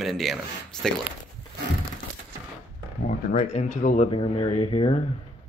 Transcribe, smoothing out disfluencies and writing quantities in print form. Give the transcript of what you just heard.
Indiana. Let's take a look. Walking right into the living room area here.